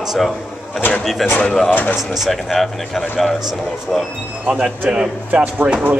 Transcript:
So I think our defense led to the offense in the second half, and it kind of got us in a little flow. On that fast break early.